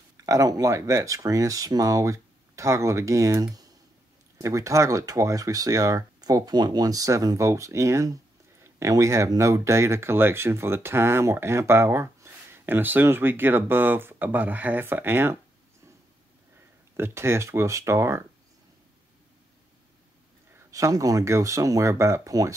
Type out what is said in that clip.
I don't like that screen, it's small. We toggle it again. If we toggle it twice, we see our 4.17 volts in, and we have no data collection for the time or amp hour. And as soon as we get above about a half an amp, the test will start. So I'm going to go somewhere about 0.7.